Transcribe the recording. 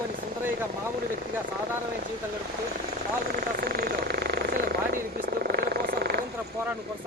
సుందరయ్యగా మామూలు వ్యక్తిగా సాధారణమైన జీవితం గడుపుతూ పార్లమెంట్ అసెంబ్లీలో ప్రజల వాణి వినిపిస్తూ ప్రజల కోసం నిరంతర పోరాటం.